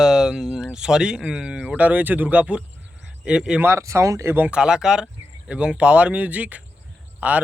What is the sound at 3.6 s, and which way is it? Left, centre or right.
Speech, right.